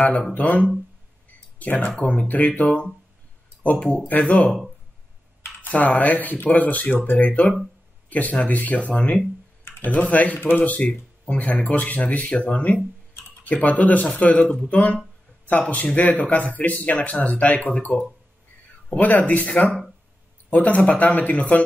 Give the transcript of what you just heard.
Άλλα μπουτόν και ένα ακόμη τρίτο, όπου εδώ θα έχει πρόσβαση ο operator και στην αντίστοιχη οθόνη, εδώ θα έχει πρόσβαση ο μηχανικός και στην αντίστοιχη οθόνη και πατώντας αυτό εδώ το μπουτόν θα αποσυνδέεται ο κάθε χρήστης για να ξαναζητάει κωδικό. Οπότε αντίστοιχα, όταν θα πατάμε την οθόνη